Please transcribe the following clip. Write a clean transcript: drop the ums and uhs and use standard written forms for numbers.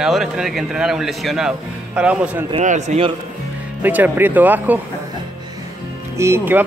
Es tener que entrenar a un lesionado. Ahora vamos a entrenar al señor Richard Prieto Vasco y que va a